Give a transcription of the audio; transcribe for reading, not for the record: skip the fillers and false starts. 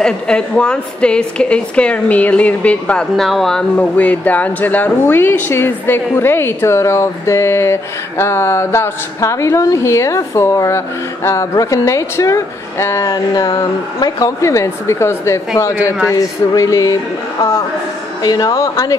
At once they scared me a little bit, but now I'm with Angela Rui. She's the curator of the Dutch Pavilion here for Broken Nature, and my compliments because the project is really, you know,